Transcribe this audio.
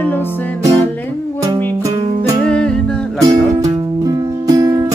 En la lengua mi condena. La menor.